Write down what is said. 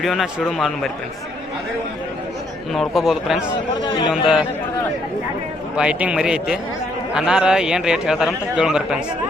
ವಿಡಿಯೋನ ಶುರು ಮಾಡೋಣ ಬರ್ರಿ ಫ್ರೆಂಡ್ಸ್. ನೋಡ್ಕೋಬೋದು ಫ್ರೆಂಡ್ಸ್, ಇಲ್ಲೊಂದು ಫೈಟಿಂಗ್ ಮರಿ ಐತಿ. ಅನಾರ ಏನು ರೇಟ್ ಹೇಳ್ತಾರಂತ ಕೇಳೋಣ ಬರ್ರಿ ಫ್ರೆಂಡ್ಸ್.